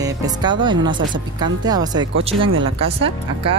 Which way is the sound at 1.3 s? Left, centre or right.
Centre.